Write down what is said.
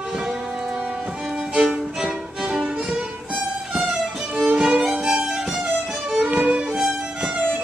(no speech)